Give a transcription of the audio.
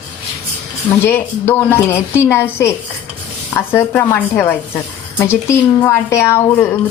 म्हणजे 2 3 1 असं प्रमाण ठेवायचं. म्हणजे 3 वाट्या.